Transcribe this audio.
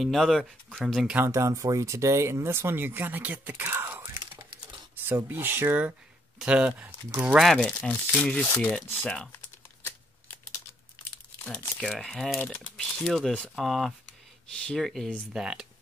Another Crimson Countdown for you today. And this one, you're gonna get the code. So be sure to grab it as soon as you see it. So let's go ahead, peel this off. Here is that.